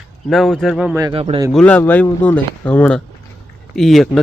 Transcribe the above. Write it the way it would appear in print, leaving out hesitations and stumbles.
ના ઉધરવામાં એક આપણે ગુલાબ વાવ્યું હતું ને હમણાં, એ એક.